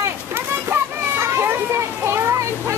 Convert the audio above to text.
Taylor and.